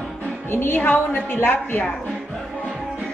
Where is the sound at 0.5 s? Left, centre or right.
Left.